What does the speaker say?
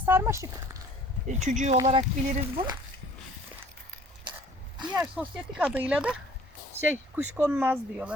Sarmaşık çücüğü olarak biliriz bunu. Diğer sosyetik adıyla da kuşkonmaz diyorlar.